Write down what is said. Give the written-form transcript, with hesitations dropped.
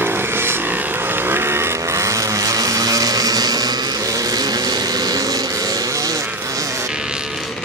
(no speech)